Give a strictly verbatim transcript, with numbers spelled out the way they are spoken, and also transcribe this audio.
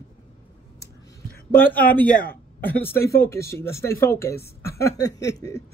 But, um, yeah, stay focused, Sheila. Stay focused.